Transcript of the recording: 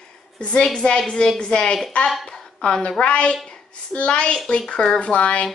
Zigzag, zigzag up on the right, slightly curved line.